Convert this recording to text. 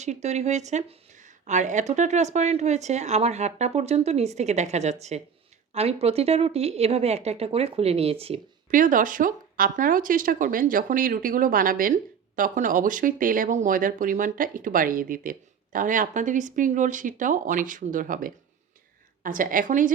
Sheet তৈরি হয়েছে, আর এতটা ট্রান্সপারেন্ট হয়েছে আমার হাতটা পর্যন্ত নিচ থেকে দেখা যাচ্ছে। আমি প্রতিটা রুটি এভাবে একটা একটা করে খুলে নিয়েছি। প্রিয় দর্শক, আপনারাও চেষ্টা করবেন যখন এই রুটিগুলো বানাবেন তখন অবশ্যই তেল এবং ময়দার পরিমাণটা একটু বাড়িয়ে দিতে, তাহলে আপনাদের স্প্রিং রোল শিটটাও অনেক সুন্দর হবে। আচ্ছা, এখন এই যে